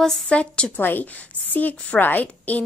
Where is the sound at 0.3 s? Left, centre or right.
Centre.